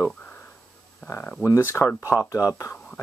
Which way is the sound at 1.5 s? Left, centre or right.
Left.